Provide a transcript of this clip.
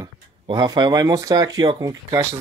O Rafael vai mostrar aqui, ó, como que encaixa.